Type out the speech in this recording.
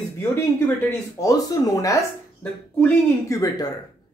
This BOD incubator is also known as the cooling incubator.